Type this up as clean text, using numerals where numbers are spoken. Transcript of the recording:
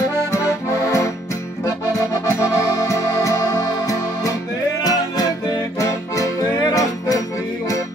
Fronteras de Texas, fronteras testigo.